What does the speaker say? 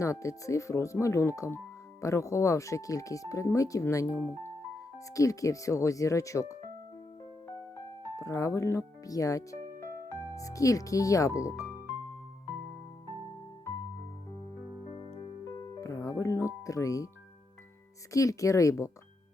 Цифру з малюнком, порахувавши кількість предметів на ньому. Скільки всього зірочок? Правильно, 5. Скільки яблук? Правильно, 3. Скільки рибок?